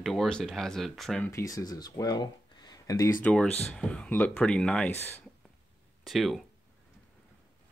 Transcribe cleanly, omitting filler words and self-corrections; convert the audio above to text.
Doors, it has a trim pieces as well. And these doors look pretty nice too.